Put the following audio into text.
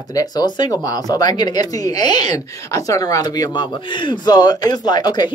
After that, so a single mom. So I get an STD and I turn around to be a mama. So it's like, okay,